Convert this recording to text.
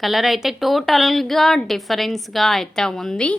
Colour అయితే టోటల్గా డిఫరెన్స్గా అయితే ఉంది.